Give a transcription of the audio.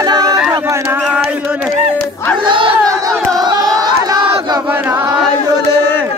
Kafana.